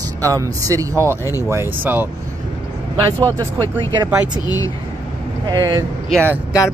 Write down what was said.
City Hall anyway, so might as well just quickly get a bite to eat. And yeah, gotta